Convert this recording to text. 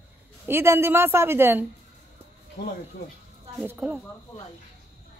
ই দেন দিমা, চাবি দেন। খোলা। গেট খোলা।